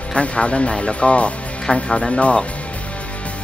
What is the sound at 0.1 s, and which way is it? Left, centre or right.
Speech, left.